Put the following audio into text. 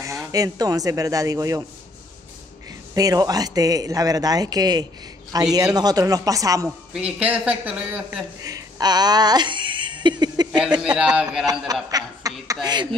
Entonces, ¿verdad? Digo yo. Pero la verdad es que ayer nosotros nos pasamos. ¿Y qué defecto le dio a usted? Ah. Él miraba grande la pancita.